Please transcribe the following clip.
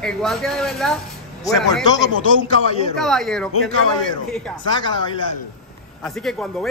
El guardia de verdad se portó como todo un caballero. Un caballero. Un caballero. Sácala a bailar. Así que cuando